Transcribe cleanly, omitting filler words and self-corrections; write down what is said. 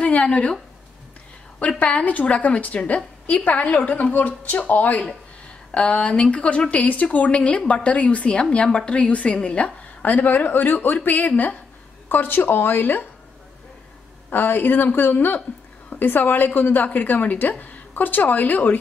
ഞാനൊരു പാന് ചൂടാക്കാൻ വെച്ചിട്ടുണ്ട്. ഈ പാനിലോട്ട് നമുക്ക് കുറച്ച് ഓയിൽ, നിങ്ങൾക്ക് കുറച്ചുകൂടി ടേസ്റ്റ് കൂടണമെങ്കിൽ ബട്ടർ യൂസ് ചെയ്യാം. ഞാൻ ബട്ടർ യൂസ് ചെയ്യുന്നില്ല. അതിന് പകരം ഒരു പേരിന് കുറച്ച് ഓയിൽ, ഇത് നമുക്കിതൊന്ന് ഈ സവാളയൊക്കെ ഒന്ന് ഇതാക്കിയെടുക്കാൻ വേണ്ടിയിട്ട് കുറച്ച് ഓയിൽ.